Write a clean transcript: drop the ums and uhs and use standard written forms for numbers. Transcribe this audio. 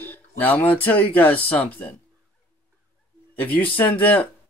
Now I'm going to tell you guys something. If you send them...